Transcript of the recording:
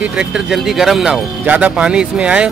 Tractor जल्दी गर्म ना हो, ज़्यादा पानी इसमें आए।